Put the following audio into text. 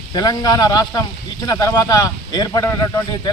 తెలంగాణ రాష్ట్రం ఇచ్చిన తర్వాత ఏర్పడినటువంటి.